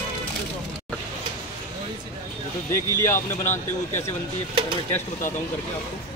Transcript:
तो देख ही लिया आपने बनाते हुए कैसे बनती है, मैं टेस्ट बताता हूँ करके आपको।